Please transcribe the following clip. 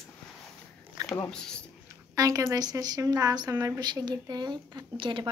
Tamam, sustum. Arkadaşlar, şimdi Asamer bir şekilde geri.